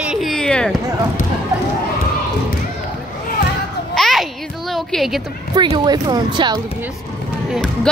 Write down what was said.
Here. Hey, he's a little kid. Get the freak away from him, child abuse. Go.